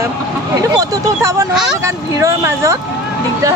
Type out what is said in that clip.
কিন্তু ফটোটো উঠাব নোৱাৰিলোঁ, কাৰণ ভিৰৰ মাজত দিগদাৰ।